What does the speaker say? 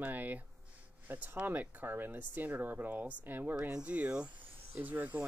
My atomic carbon, the standard orbitals, and what we're going to do is